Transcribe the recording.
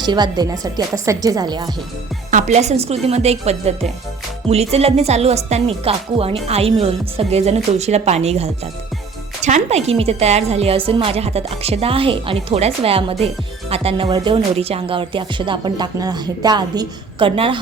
आशीर्वाद देण्यासाठी आता सज्ज झाले आहे. आपल्या संस्कृतीमध्ये एक पद्धत आहे, मुलीचं लग्न चालू असताना काकू आणि आई मिळून सगळेजण तुळशीला पाणी घालतात. छानपैकी मी ते तयार झाले असून माझ्या हातात अक्षदा आहे आणि थोड्याच वेळामध्ये आता नवरदेव नवरीच्या अंगावरती अक्षदा आपण टाकणार आहे. त्याआधी करणार.